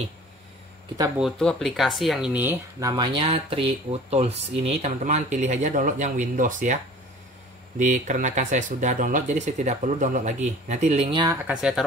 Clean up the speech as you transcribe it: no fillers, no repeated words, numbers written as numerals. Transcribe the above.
Kita butuh aplikasi yang ini, namanya 3uTools ini, teman-teman pilih aja download yang Windows ya. Dikarenakan saya sudah download, jadi saya tidak perlu download lagi. Nanti linknya akan saya taruh.